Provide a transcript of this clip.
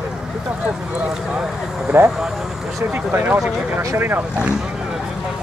Kde? Šelfíku, tady nahoře, na Šelina.